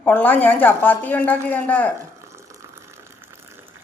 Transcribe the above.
കൊള്ളാം, ഞാൻ ചപ്പാത്തി ഉണ്ടാക്കി തണ്ട.